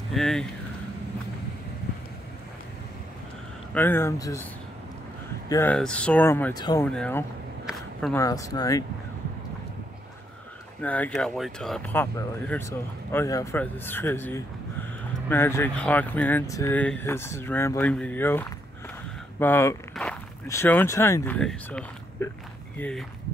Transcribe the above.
Yay. Right now I'm just, yeah, it's sore on my toe now from last night. Now I gotta wait till I pop it later, so, oh yeah, for this crazy magic Hawkman today. This is rambling video about show and shine today, so, yay.